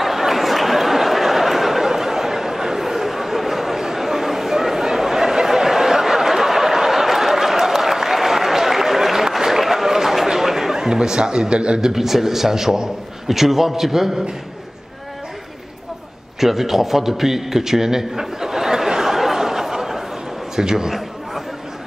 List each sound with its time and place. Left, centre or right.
0.0 s a sound: centre
3.8 s chatter: centre; by 11.8 s right
11.8 s a man's voice: centre
16.3 s a man's voice: centre
18.2 s a sound: centre
20.5 s a man's voice: centre